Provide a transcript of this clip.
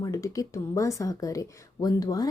ಮಾಡೋದಕ್ಕೆ ತುಂಬ ಸಹಕಾರಿ. ಒಂದು ವಾರ.